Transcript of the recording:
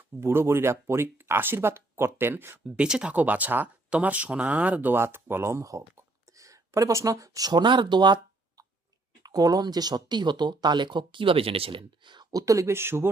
বুড়ো বুড়িরা আশীর্বাদ করতেন, বেঁচে থাকো বাছা, তোমার সোনার দোয়াত কলম হোক। পরে প্রশ্ন, সোনার দোয়াত কলম যে সত্যিই হতো তা লেখক কিভাবে জেনেছিলেন? উত্তর লিখবে, শুভ।